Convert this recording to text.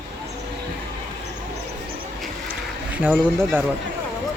Navalgund, Dharwad.